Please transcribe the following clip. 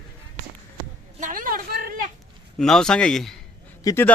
नाव सांगा की. किती?